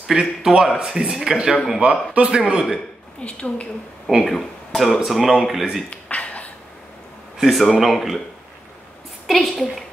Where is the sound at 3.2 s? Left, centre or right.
Left.